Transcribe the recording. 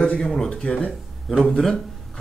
가지 경우를 어떻게 해야 돼? 여러분들은?